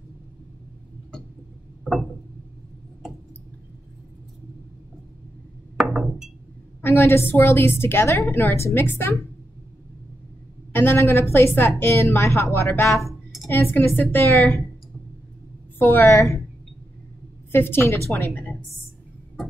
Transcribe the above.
I'm going to swirl these together in order to mix them. And then I'm going to place that in my hot water bath, and it's going to sit there for 15 to 20 minutes.